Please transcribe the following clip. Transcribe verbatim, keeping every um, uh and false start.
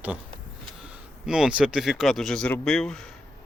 Ну, он сертифікат вже зробив.